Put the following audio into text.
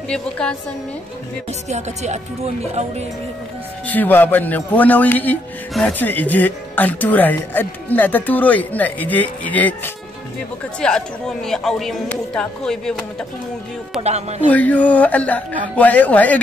Baby, ka san me? Gaskiya ka ce a turo mi aure, baby, gaskiya. Shi baban ne ko nauyi na ce ije an tura yi, ina ta turo yi, ina ije ije. Baby, ka ce a turo mi aure mu huta kawai, baby, mu tafi mu biyu kura mana. Wayo Allah, waye waye.